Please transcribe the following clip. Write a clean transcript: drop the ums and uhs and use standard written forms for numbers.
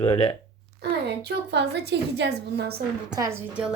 Böyle. Aynen, çok fazla çekeceğiz bundan sonra bu tarz videolar.